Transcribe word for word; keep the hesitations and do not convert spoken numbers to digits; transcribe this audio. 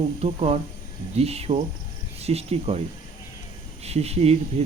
মুগ্ধকর দৃশ্য সৃষ্টি করে। শিশির।